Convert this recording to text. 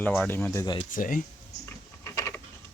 वाडीमध्ये जायचं आहे.